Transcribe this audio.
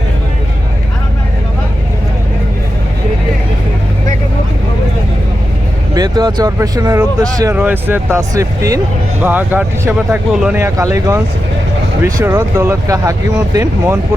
বেতুয়া চরফ্যাশনের উদ্দেশ্যে রয়েছে তাসরিফ 3। ঘাট হিসেবে থাকবে উলোনিয়া, কালীগঞ্জ, বিশ্বরোড, দৌলতখাঁ, হাকিমুদ্দিন, মোহনপুর।